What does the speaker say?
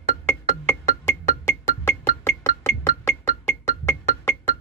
(no speech)